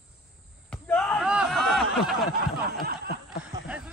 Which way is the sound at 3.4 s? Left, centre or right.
Centre.